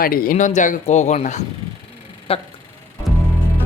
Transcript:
ಮಾಡಿ ಇನ್ನೊಂದು ಜಾಗಕ್ಕೆ ಹೋಗೋಣ. ಟಕ್.